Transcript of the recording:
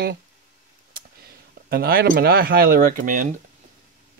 An item that I highly recommend.